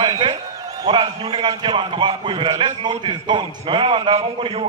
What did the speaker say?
Maete orasinyunde ng'aki abanto bakwebera. Let's notice don't. Nonya abanto abo nkorigia.